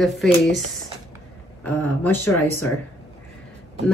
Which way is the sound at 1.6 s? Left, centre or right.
Centre.